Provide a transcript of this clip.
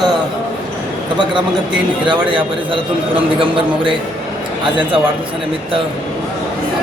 प्रभाग क्रमांक 3 हिरावाडे या परिसरातून पूनम दिगंबर मोगरे आज यांचा वाढदिवसानिमित्त.